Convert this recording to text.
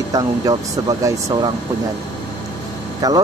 Tanggungjawab sebagai seorang penyanyi. Kalau